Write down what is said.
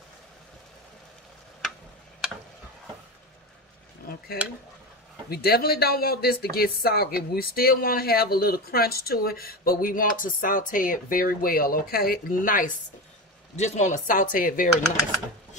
Okay. We definitely don't want this to get soggy. We still want to have a little crunch to it, but we want to saute it very well, okay? Nice. Just want to saute it very nicely.